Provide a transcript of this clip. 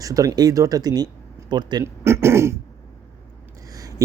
সুতরাং এই দোয়াটা তিনি পড়তেন।